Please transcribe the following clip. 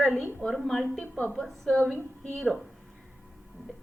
ஒரு multi purpose serving hero.